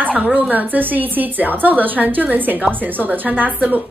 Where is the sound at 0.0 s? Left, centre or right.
Right.